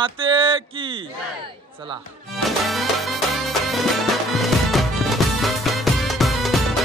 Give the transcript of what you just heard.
माते की. चला.